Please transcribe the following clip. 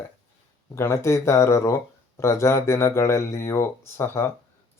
ಗಣತಿದಾರರು ರಜಾದಿನಗಳಲ್ಲಿಯೂ ಸಹ.